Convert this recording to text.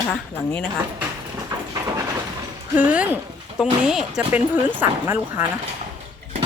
นะคะหลังนี้นะคะ พื้นตรงนี้จะเป็นพื้นสักนะลูกค้านะ